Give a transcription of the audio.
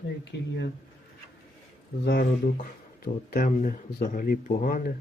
На яких є зародок, то темне взагалі погане.